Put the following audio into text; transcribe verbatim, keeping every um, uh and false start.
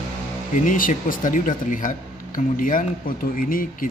Ini shape post tadi udah terlihat. Kemudian foto ini kita